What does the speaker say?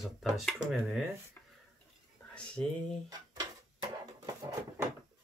졌다 싶으면은 다시.